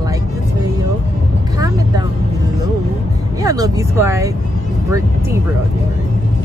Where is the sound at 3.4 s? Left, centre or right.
Centre.